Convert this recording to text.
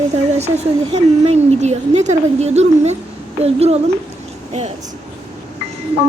Evet arkadaşlar, şöyle hemen gidiyor. Ne tarafa gidiyor? Durun mu? Böyle duralım. Evet.